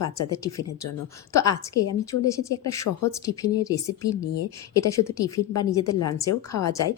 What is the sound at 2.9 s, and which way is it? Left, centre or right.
Speech, left.